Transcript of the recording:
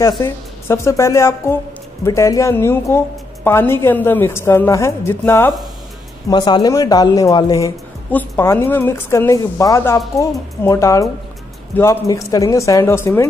कैसे? सबसे पहले आपको विटालिया न्यू को पानी के अंदर मिक्स करना है, जितना आप मसाले में डालने वाले हैं। उस पानी में मिक्स करने के बाद आपको मोटार जो आप मिक्स करेंगे सैंड और सीमेंट।